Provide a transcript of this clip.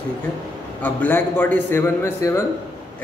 ठीक है। अब ब्लैक बॉडी 7 में 7।